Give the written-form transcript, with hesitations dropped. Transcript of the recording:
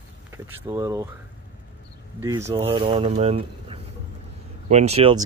Catch the little diesel hood ornament. Windshield's